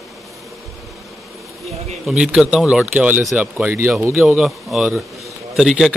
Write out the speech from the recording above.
उम्मीद करता हूँ लॉट के हवाले से आपको आइडिया हो गया होगा और तरीक़ा।